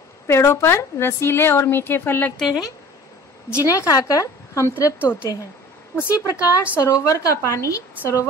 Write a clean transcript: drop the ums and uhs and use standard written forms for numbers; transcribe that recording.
पेड़ों पर रसीले और मीठे फल लगते हैं जिन्हें खाकर हम तृप्त होते हैं। उसी प्रकार सरोवर का पानी, सरोवर।